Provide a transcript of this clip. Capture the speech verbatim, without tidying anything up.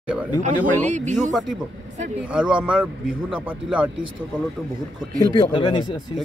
বিহু পাতিব পাৰিব? বিহু পাতিব আৰু আমাৰ বিহু নাপাতিলে আৰ্টিষ্টসকলৰতো বহুত ক্ষতি হ'ব। শিল্পীসকলৰ।